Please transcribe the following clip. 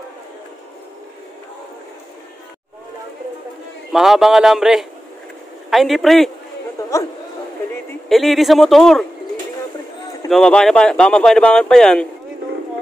Mahabang alambre. Ay, hindi pre. LED. LED sa motor. LED nga pre. No, baka mapakinabangan pa yan.